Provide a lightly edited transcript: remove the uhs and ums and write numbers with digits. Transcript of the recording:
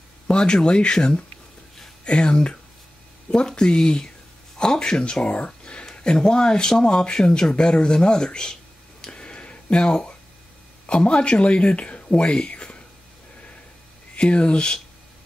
Modulation and what the options are and why some options are better than others. Now, a modulated wave is